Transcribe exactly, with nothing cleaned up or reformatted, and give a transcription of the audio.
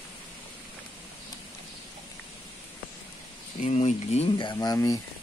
Sí, muy linda, mami.